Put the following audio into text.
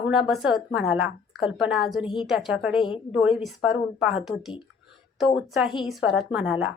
बसत म्हणाला. कल्पना अजूनही त्याच्याकडे डोळे विस्फारून पाहत होती. तो उत्साही स्वरात म्हणाला.